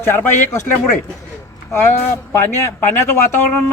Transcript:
4x1 असल्यामुळे पाण्याचं वातावरण.